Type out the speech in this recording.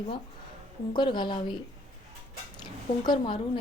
फुंकर घालावी. फुंकर मारू नये.